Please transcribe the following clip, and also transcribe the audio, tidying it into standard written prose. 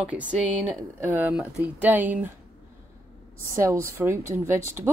Market scene, the Dame sells fruit and vegetables.